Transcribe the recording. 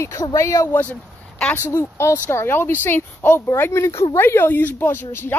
Correa was an absolute all-star. Y'all would be saying, oh, Bregman and Correa use buzzers.